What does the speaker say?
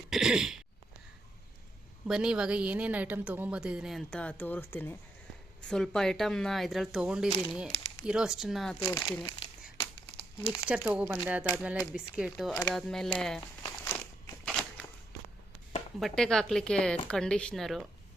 ಬನ್ನಿ, ಇವಾಗ ಏನೇನು ಐಟಮ್ ತೊಗೊಂಬಂದಿದ್ದೀನಿ ಅಂತ ತೋರಿಸ್ತೀನಿ. ಸ್ವಲ್ಪ ಐಟಮ್ನ ಇದರಲ್ಲಿ ತೊಗೊಂಡಿದ್ದೀನಿ, ಇರೋಷ್ಟನ್ನ ತೋರಿಸ್ತೀನಿ. ಮಿಕ್ಸ್ಚರ್ ತೊಗೊಬಂದೆ, ಅದಾದಮೇಲೆ ಬಿಸ್ಕೆಟು, ಅದಾದಮೇಲೆ ಬಟ್ಟೆಗೆ ಹಾಕ್ಲಿಕ್ಕೆ ಕಂಡೀಷ್ನರು.